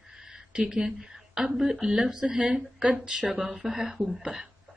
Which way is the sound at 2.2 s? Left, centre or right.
Right.